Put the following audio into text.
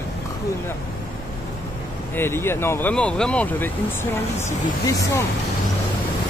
Connard. Eh les gars, non, vraiment, vraiment, j'avais une seule envie, c'est de descendre.